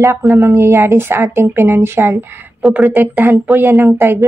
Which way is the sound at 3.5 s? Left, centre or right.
Right.